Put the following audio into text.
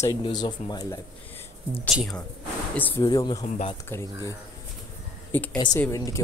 Side news of my life. जी हाँ, इस video में हम बात करेंगे एक ऐसे इवेंट के।